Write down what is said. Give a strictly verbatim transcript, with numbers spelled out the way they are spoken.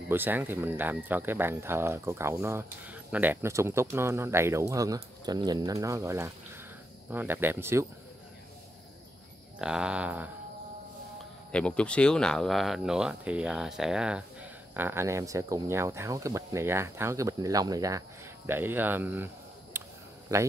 Buổi sáng thì mình làm cho cái bàn thờ của cậu nó nó đẹp, nó sung túc, nó nó đầy đủ hơn á, cho nó nhìn nó nó gọi là nó đẹp đẹp một xíu. Đó. Thì một chút xíu nợ nữa thì sẽ à, anh em sẽ cùng nhau tháo cái bịch này ra, tháo cái bịch ni lông này ra để um, lấy.